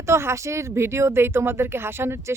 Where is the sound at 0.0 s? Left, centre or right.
Right.